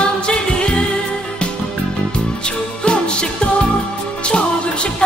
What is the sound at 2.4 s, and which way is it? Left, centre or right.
Music, left.